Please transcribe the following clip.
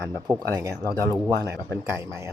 แบบพวกอะไรเงี้ยเราจะรู้ว่าไหนแบบเป็นไก่ไหม